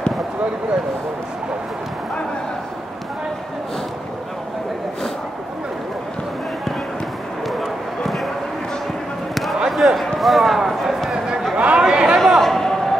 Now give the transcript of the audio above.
8割ぐらいの思いをしてた。